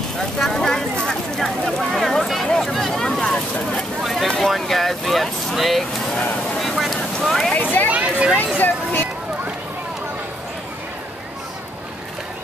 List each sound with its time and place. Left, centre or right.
0.4 s a sound: centre
4.0 s boat: centre
4.4 s speech: centre
6.6 s vehicle: centre
7.2 s speech: centre
7.9 s a sound: right
8.5 s speech: left